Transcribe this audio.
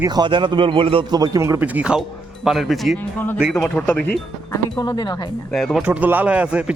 কি খাওয়া যায় না? তুমি বলে দাও তোমার কেমন করে পিচকি খাও, পানের পিচকি। দেখি তোমার ঠোঁটটা দেখি। আমি কোনোদিনও খাই না। হ্যাঁ, তোমার ঠোঁট তো লাল হয়ে আছে।